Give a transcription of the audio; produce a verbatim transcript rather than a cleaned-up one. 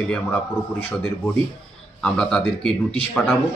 তেলিয়ামুড়া পৌর পরিষদের বডি, আমরা তাদেরকে নোটিশ পাঠাবো।